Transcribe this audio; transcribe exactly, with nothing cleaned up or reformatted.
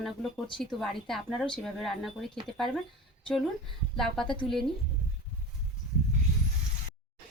রান্নাগুলো করছি, তো বাড়িতে আপনারাও সেভাবে রান্না করে খেতে পারবেন। চলুন লাউ পাতা তুলে নিই।